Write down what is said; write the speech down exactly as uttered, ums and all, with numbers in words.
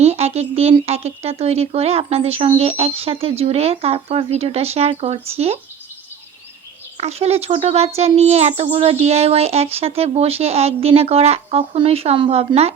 এক এক দিন এক একটা তৈরি করে আপনাদের সঙ্গে একসাথে জুড়ে তারপর ভিডিওটা শেয়ার করছি। আসলে ছোট বাচ্চা নিয়ে এতগুলো ডিআইওয়াই একসাথে বসে একদিনে করা কখনোই সম্ভব না।